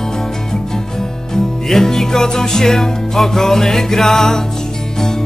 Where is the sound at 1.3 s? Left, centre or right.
Centre.